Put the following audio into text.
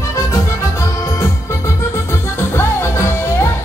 (no speech)